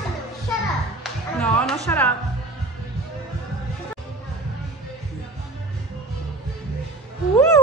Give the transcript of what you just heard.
Shut up. No, no, shut up. Woo!